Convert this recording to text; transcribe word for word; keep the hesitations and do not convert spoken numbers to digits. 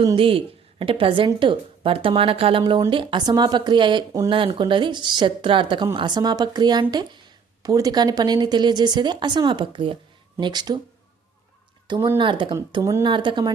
ఉంది అంటే ప్రజెంట్ వర్తమాన కాలంలో ఉండి అసమాపక్రియ ఉన్నది అనుకున్నది శత్రార్థకం. అసమాపక్రియ అంటే పూర్తి కాని పనిని తెలియజేసేది అసమాపక్రియ. నెక్స్ట్ తుమున్నార్థకం. తుమున్నార్థకం.